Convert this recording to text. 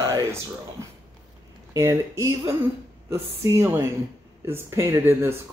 I's room. And even the ceiling is painted in this